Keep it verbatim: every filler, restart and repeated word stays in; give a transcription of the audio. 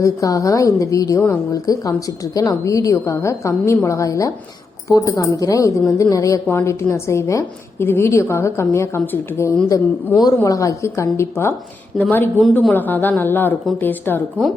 அதுக்காக தான் இந்த வீடியோ நான் உங்களுக்கு காமிச்சிட்ருக்கேன். நான் வீடியோக்காக கம்மி மிளகாயில் போட்டு காமிக்கிறேன். இது வந்து நிறைய குவான்டிட்டி நான் செய்வேன். இது வீடியோக்காக கம்மியாக காமிச்சிக்கிட்டு இருக்கேன். இந்த மோர் மிளகாய்க்கு கண்டிப்பாக இந்த மாதிரி குண்டு மிளகா தான் நல்லாயிருக்கும், டேஸ்ட்டாக இருக்கும்.